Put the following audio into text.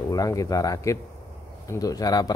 Ulang kita rakit. Untuk cara